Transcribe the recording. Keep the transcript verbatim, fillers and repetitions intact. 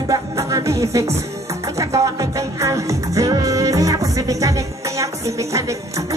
Back down and me fix. I check out me thing and me a pussy mechanic, me a pussy mechanic.